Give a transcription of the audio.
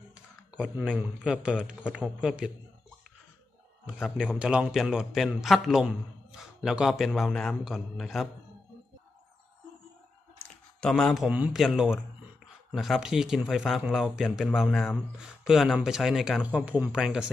กด 1 เพื่อเปิด กด 6 เพื่อปิด นะครับ เดี๋ยวผมจะลองเปลี่ยนโหลดเป็นพัดลม แล้วก็เป็นวาล์วน้ำก่อนนะครับ ต่อมาผมเปลี่ยนโหลด นะครับ ที่กินไฟฟ้าของเราเปลี่ยนเป็นวาล์วน้ำเพื่อนำไปใช้ในการควบคุมแปลงเกษ